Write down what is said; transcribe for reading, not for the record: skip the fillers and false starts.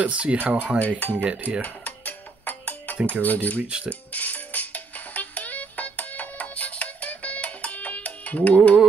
Let's see how high I can get here. I think I already reached it. Whoa!